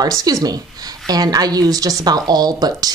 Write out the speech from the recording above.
Excuse me. And I use just about all but